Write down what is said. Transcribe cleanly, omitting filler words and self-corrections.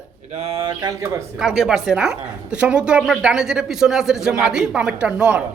এটা কালকে পারছে। কালকে পারছে না? হ্যাঁ। তো সম্ভবত আপনার ডানে যেটা পিছনে আছে এটা হচ্ছে মাদি, বামেরটা নর।